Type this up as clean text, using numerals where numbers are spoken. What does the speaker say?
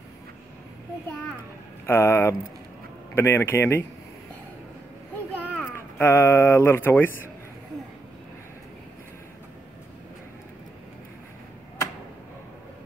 What's that? Banana candy. What's that? Little toys.